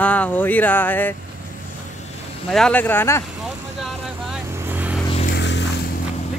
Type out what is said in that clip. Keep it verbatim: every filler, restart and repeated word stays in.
हाँ हो ही रहा है, मजा लग रहा है ना? बहुत मजा आ रहा है भाई।